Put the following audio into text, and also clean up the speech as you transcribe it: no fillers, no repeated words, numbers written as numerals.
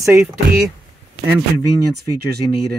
Safety and convenience features you need.